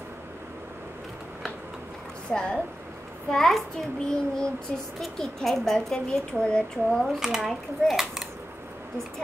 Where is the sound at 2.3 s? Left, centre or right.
Centre.